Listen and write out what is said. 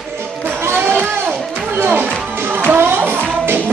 Por cada lado. 1, 2.